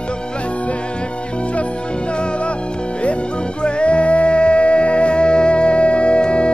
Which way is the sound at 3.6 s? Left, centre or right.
Left.